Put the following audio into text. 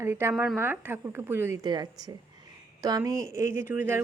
আর এটা আমার মা ঠাকুরকে পুজো দিতে যাচ্ছে। তো আমি এই যে চুড়িদার।